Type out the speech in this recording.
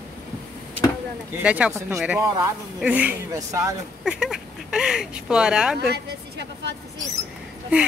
Dá tchau pra câmera. Explorado no meu aniversário. Explorado? Ai, Francisco, vai pra foto, Francisco.